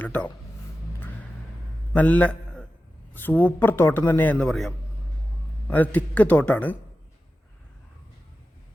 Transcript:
കേട്ടോ. നല്ല സൂപ്പർ തോട്ടം തന്നെ എന്ന് പറയാം. അത് തിക്ക് തോട്ടാണ്.